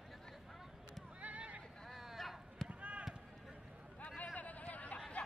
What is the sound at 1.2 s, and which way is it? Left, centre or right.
Horse, right.